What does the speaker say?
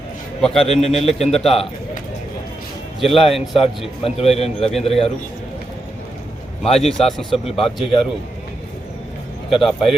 ఒక 2 నెలల కిందట జిల్లా ఇన్ఛార్జ్ మంత్రివర్యులైన రవీంద్ర గారు, మాజీ శాసనసభ్యులు బాబ్జీ గారు ఇక్కడ.